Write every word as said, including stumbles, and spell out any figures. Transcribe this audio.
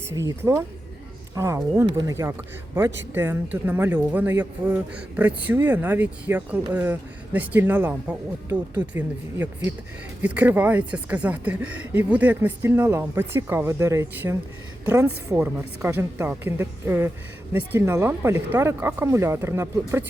Світло. А, он воно як. Бачите, тут намальовано, як е, працює навіть як е, настільна лампа. От тут, тут він як від, відкривається, сказати, і буде як настільна лампа. Цікаво, до речі. Трансформер, скажімо так, індек, е, настільна лампа, ліхтарик, акумуляторна. Працює.